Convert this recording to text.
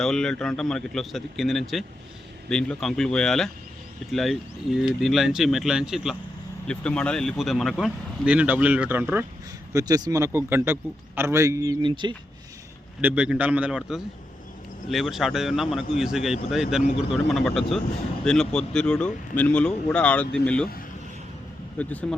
Double elevator అంటే మనకి ఇట్లా వస్తుంది కింద నుంచి. దీంట్లో కంకులు పోయాలి. ఇట్లా ఈ దీంట్లో నుంచి మెట్ల నుంచి ఇట్లా లిఫ్ట్ మోడల్ వెళ్ళిపోతాయి మనకు. దీన్ని డబుల్ ఎలివేటర్ అంటారు. ఇది వచ్చేసి మనకు గంటకు 60 నుంచి 70 క్వింటాల మధ్యలో పడుతుంది. లేబర్ షార్టేజ్ ఉన్నా మనకు ఈజీగా అయిపోతుంది. ఇద్దరు ముగ్గురుతో మనం పట్టచ్చు. దీనిలో పొద్దురుడు మినుములు కూడా ఆడుద్ది మిల్లు. ఇది వచ్చేసి.